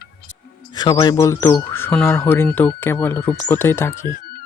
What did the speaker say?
সবাই বলতো, সোনার হরিণ তো কেবল রূপকথায় থাকে।